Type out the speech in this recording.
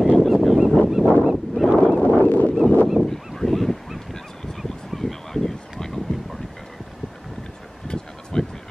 Discount. And so-and-so wants to email out, use my Halloween party code. Everyone gets a discount. That's my